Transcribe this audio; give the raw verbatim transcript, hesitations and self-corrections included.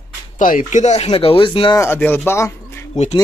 طيب كده إحنا جوزنا ادي أربعة واتنين.